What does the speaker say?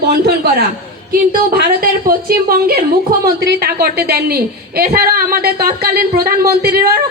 বন্টন করা, কিন্তু ভারতের পশ্চিমবঙ্গের মুখ্যমন্ত্রী তা করতে দেননি। এছাড়াও আমাদের তৎকালীন প্রধানমন্ত্রীরও।